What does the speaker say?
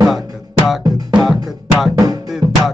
Taca, taca, taca, taca, te, taca.